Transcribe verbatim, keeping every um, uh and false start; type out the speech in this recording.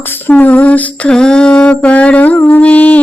স্মস্থ পরমে।